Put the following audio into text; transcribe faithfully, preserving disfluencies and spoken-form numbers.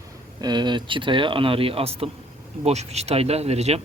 Ee, çıtaya ana arıyı astım. Boş bir çıtayla vereceğim.